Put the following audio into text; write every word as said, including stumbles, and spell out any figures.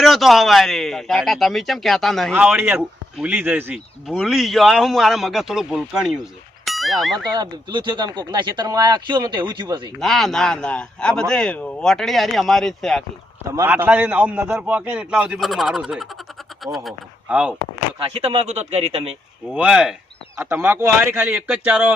કર્યો તો હવારે. કાકા, તમે ચમ કહેતા નહીં? આ વળી યાર ભૂલી જાય છે. ભૂલી ગયો. આ હું મારા મગજ થોડું ભૂલકણ્યું છે. એટલે આમાં તો પેલું થયું કે આમ કોકના ખેતરમાં આયા શું, અમને તો એવું થયું પછી. ના ના ના, આ બધે ઓટડી હારી અમારી જ છે આખી. તમારે આટલા આમ નજર પોકે ને એટલા સુધી બધું મારું છે. ઓહો. હાવ. તો ખાસી તમાકુ તો જ કરી તમે. ઓય. આ તમાકુ હારી ખાલી એક જ ચારો.